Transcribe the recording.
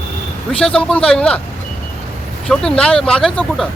विषय संपून जाईल ना. शेवटी न्याय मागायचं कुठं?